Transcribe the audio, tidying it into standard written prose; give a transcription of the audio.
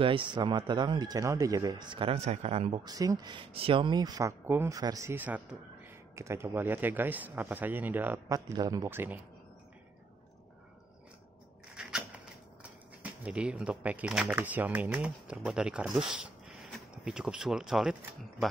Guys, selamat datang di channel DJB. Sekarang saya akan unboxing Xiaomi Vacuum versi 1. Kita coba lihat ya guys, apa saja yang didapat di dalam box ini. Jadi untuk packingan dari Xiaomi ini terbuat dari kardus, tapi cukup solid.